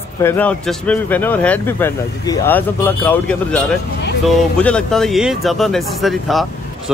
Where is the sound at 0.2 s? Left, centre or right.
Centre.